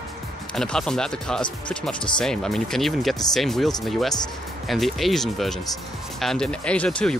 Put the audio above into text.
And apart from that, the car is pretty much the same. I mean, you can even get the same wheels in the US and the Asian versions. And in Asia too, you